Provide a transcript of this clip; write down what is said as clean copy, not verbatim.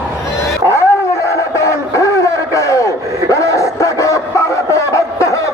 আওয়ামী লীগের মতন খুনিদেরকে এদেশ থেকে পালাতে বাধ্য।